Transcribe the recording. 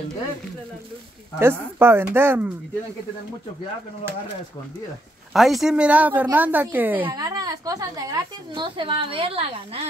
Es para vender. Y tienen que tener mucho cuidado que no lo agarre a escondidas. Ahí sí, mira, Fernanda, que si se agarran las cosas de gratis, no se va a ver la ganancia.